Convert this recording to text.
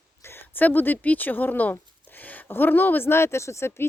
Це буде піч горно. Горно, ви знаєте, що це піч.